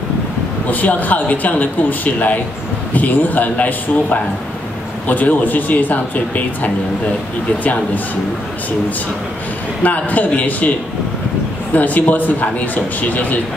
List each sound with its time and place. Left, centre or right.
0.7 s speech: left
9.8 s speech: left
11.7 s speech: left